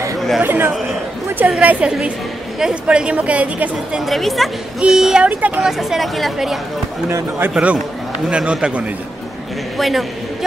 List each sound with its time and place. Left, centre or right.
0.4 s a woman's voice: right
4.0 s a woman's voice: centre
5.2 s speech: centre
5.6 s a woman's voice: centre
7.5 s a woman's voice: centre
9.8 s a man's voice: centre